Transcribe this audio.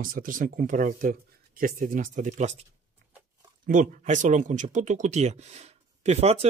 Asta trebuie să-mi cumpăr altă chestie din asta de plastic. Bun, hai să o luăm cu începutul, cutia. Pe față.